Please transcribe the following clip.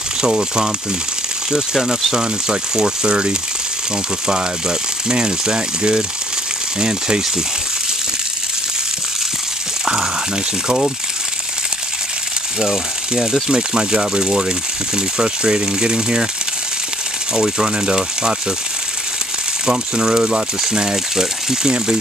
Solar pump, and just got enough sun. It's like 4:30, going for 5, but man, is that good and tasty. Nice and cold. So yeah, this makes my job rewarding. It can be frustrating getting here. Always run into lots of bumps in the road, lots of snags, but you can't beat